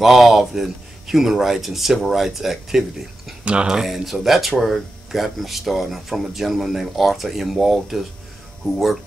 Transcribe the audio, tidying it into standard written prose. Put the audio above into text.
Involved in human rights and civil rights activity. Uh-huh. And so that's where I got my start, from a gentleman named Arthur M. Walters, who worked